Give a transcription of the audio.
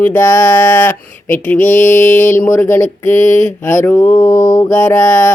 வெற்றிவேல் முருகனுக்கு அரோகரா.